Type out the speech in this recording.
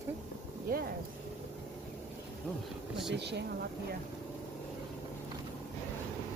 Yes. Oh, But they change a lot here.